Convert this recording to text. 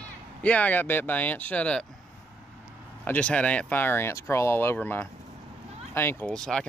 Yeah, I got bit by ants. Shut up. I just had fire ants crawl all over my ankles. I can.